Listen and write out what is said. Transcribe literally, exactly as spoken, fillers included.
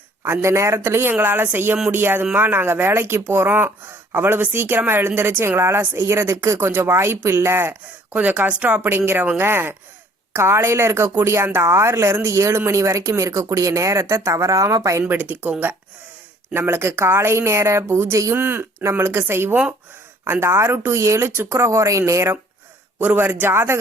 அந்த நேரத்துலையும் எங்களால் செய்ய முடியாதும்மா, நாங்கள் வேலைக்கு போகிறோம், அவ்வளவு சீக்கிரமாக எழுந்திருச்சு எங்களால் செய்கிறதுக்கு கொஞ்சம் வாய்ப்பு இல்லை, கொஞ்சம் கஷ்டம் அப்படிங்கிறவங்க காலையில் இருக்கக்கூடிய அந்த ஆறுலேருந்து ஏழு மணி வரைக்கும் இருக்கக்கூடிய நேரத்தை தவறாமல் பயன்படுத்திக்கோங்க. நம்மளுக்கு காலை நேர பூஜையும் நம்மளுக்கு செய்வோம். அந்த ஆறு டு ஏழு சுக்கிரஹோரை நேரம். ஒருவர் ஜாதக.